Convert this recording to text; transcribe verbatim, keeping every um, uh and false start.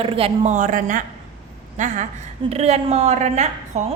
เรือนมรณะ นะคะ เรือนมรณะของ